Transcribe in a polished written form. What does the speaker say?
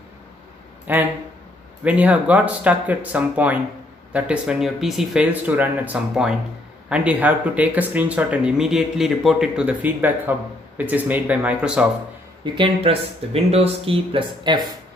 And when you have got stuck at some point, that is when your PC fails to run at some point, and you have to take a screenshot and immediately report it to the feedback hub, which is made by Microsoft, you can press the Windows key plus F.